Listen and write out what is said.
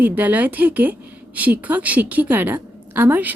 বিদ্যালয় থেকে শিক্ষক শিক্ষিকারা আমার।